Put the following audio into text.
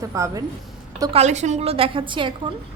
পাবেন। তো কালেকশনগুলো দেখাচ্ছি এখন।